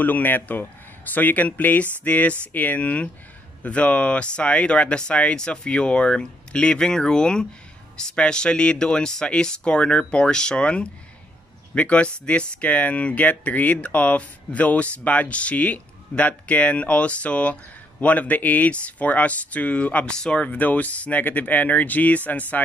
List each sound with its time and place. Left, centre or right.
0.0 s speech: left